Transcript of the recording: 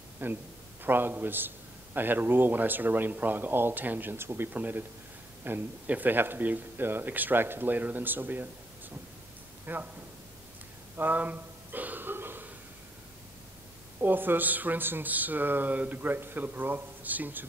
And Prague was, I had a rule when I started writing Prague, all tangents will be permitted. And if they have to be extracted later, then so be it. So. Yeah. Authors, for instance, the great Philip Roth, seem to